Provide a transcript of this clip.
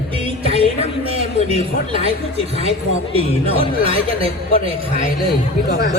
ดีใจนำแน่ มื้อนี้คนหลายคือสิขายของดีเนาะ คนหลายจังได๋บ่ได้ขายเลย พี่น้องเบิ